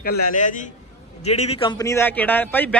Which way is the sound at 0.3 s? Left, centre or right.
Left.